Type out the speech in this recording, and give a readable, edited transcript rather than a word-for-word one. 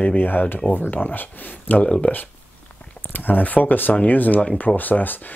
Maybe I had overdone it a little bit. And I focused on using the lighting process.